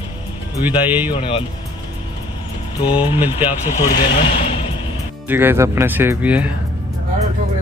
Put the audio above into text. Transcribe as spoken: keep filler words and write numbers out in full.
विदाई यही होने वाली। तो मिलते हैं आपसे थोड़ी देर में। जी गाइस अपने सेब भी है।